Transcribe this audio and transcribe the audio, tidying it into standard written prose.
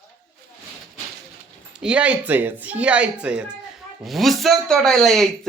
यायचंयच यायचंयच, उसर तोडायला यायचं.